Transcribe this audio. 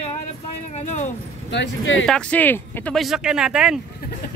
Hanap tayo ng ano. Tricycle. Taxi. Ito ba yung sasakyan natin?